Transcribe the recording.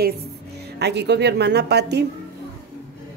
Aquí con mi hermana Patty.